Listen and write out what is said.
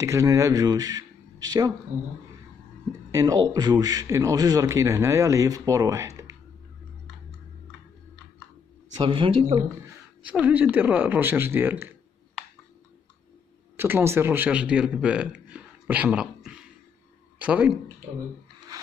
ديكلاريناها بجوج، شتيها؟ NO جوج، NO جوج راه كاينه هنايا اللي هي في port واحد. صافي، فهمتي دابا؟ صافي، تدير ال recherche ديالك، تتلونسي ال recherche ديالك بالحمراء. صافي.